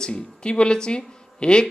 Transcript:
কি বলেছি? হে।